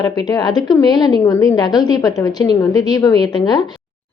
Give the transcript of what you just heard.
பரப்பிட்டு அதுக்கு மேலே நீங்கள் வந்து இந்த அகல் தீபத்தை வச்சு நீங்கள் வந்து தீபம் ஏற்றுங்க.